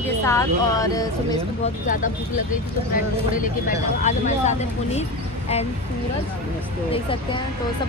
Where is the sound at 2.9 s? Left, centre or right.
Left.